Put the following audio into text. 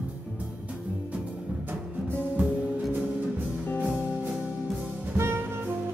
(no speech)